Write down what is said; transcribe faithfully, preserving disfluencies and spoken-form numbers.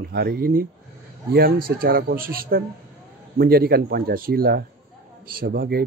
Hari ini yang secara konsisten menjadikan Pancasila sebagai